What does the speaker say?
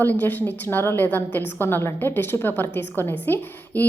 injection ఇచ్చినారో లేదా అని తెలుసుకోవాలంటే టిష్యూ పేపర్ తీసుకొనేసి ఈ